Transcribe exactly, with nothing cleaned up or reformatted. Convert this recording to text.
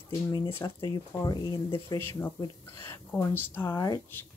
fifteen minutes after you pour in the fresh milk with cornstarch.